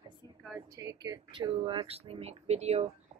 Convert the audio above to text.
I think I'd take it to actually make video.